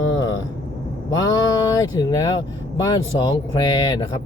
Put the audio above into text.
ว้ายถึงแล้วบ้านสองแควนะครับ